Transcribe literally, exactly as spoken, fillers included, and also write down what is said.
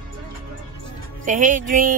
Say hey, Dream.